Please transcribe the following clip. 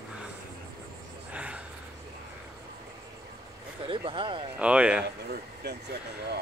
Okay, they behind. Oh yeah. They're 10 seconds off.